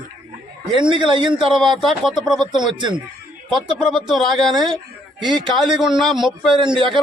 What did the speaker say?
ఎన్నికలు అయిన తర్వాత కొత్త ప్రభుత్వం వచ్చింది. కొత్త ప్రభుత్వం రాగానే ఈ ఖాళీగా ఉన్న 32 ఎకరాలు.